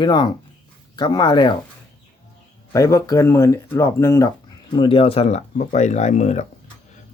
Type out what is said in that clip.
พี่น้อง กลับมาแล้ว ไปบ่เกินมือรอบหนึงดอก มือเดียวสั่นละบ่ไปหลายมือดอก